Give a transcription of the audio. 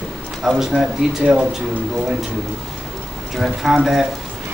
I was not detailed to go into direct combat.